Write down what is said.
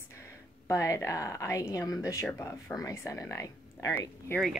But I am the Sherpa for my son and I. All right, here we go.